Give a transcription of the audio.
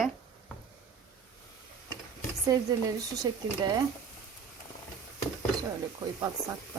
Sebzeleri şu şekilde şöyle koyup atsak da.